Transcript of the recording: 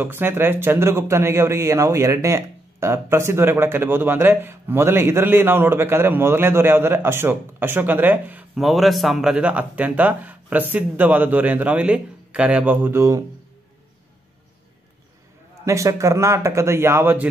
ಸ್ನೇಹಿತರೆ, ಚಂದ್ರಗುಪ್ತನಿಗೆ ಅವರಿಗೆ ನಾವು ಎರಡನೇ ಪ್ರಸಿದ್ಧ ದೊರೆ ಕೂಡ ಕರಿಬಹುದು. ಅಂದ್ರೆ ಮೊದಲನೇ ಇದರಲ್ಲಿ ನಾವು ನೋಡ್ಬೇಕಂದ್ರೆ ಮೊದಲನೇ ದೊರೆ ಯಾವ್ದಾದ್ರೆ ಅಶೋಕ್. ಅಶೋಕ್ ಅಂದ್ರೆ ಮೌರ್ಯ ಸಾಮ್ರಾಜ್ಯದ ಅತ್ಯಂತ ಪ್ರಸಿದ್ಧವಾದ ದೊರೆ ಅಂತ ನಾವು ಇಲ್ಲಿ ಕರೆಯಬಹುದು. ನೆಕ್ಸ್ಟ್, ಕರ್ನಾಟಕದ ಯಾವ ಜಿಲ್ಲೆ?